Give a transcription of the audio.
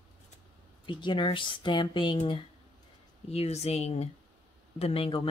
Beginner stamping using the Mango.